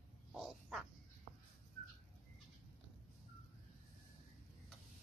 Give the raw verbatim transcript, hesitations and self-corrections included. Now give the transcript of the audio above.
Besok.